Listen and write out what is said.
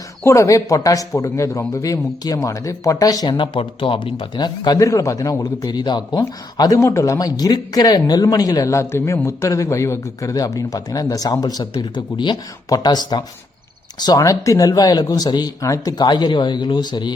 கூடவே பொட்டாஷ் போடுங்க, இது ரொம்பவே முக்கியமானது. பொட்டாஷ் என்ன படுத்தும் அப்படின்னு பார்த்தீங்கன்னா கதிர்களை பார்த்தீங்கன்னா உங்களுக்கு பெரிதாக்கும். அது மட்டும் இல்லாமல் இருக்கிற நெல்மணிகள் எல்லாத்தையுமே முத்துறதுக்கு வழிவகுக்கிறது அப்படின்னு பார்த்தீங்கன்னா இந்த சாம்பல் சத்து இருக்கக்கூடிய பொட்டாஷ் தான். ஸோ அனைத்து நெல் வயலுக்கும் சரி, அனைத்து காய்கறி வகைகளும் சரி,